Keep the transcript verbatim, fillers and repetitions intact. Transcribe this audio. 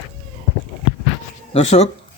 দর্শক।